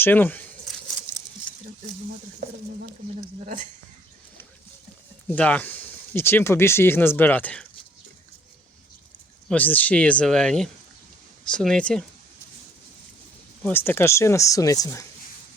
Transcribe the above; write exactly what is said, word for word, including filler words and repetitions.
Шину. З двома трьохлітровими банками нам збирати. Да. І чим побільше їх назбирати. Ось ще є зелені суниці. Ось така шина з суницями.